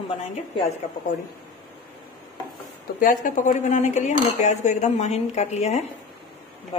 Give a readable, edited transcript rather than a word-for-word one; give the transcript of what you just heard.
हम बनाएंगे प्याज का पकौड़ी। तो प्याज का पकौड़ी बनाने के लिए हमने प्याज को एकदम महीन काट लिया है।